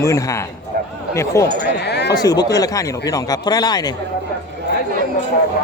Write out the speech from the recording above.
15,000 เนี่ยโค้งเขาซื้อบ่เกินราคานี่หรอกพี่น้องครับ เท่าไหร่ไล่เนี่ย